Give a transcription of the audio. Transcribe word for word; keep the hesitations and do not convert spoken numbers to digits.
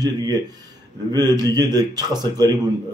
Ligê vê lîgê de çi qasa karîbûn.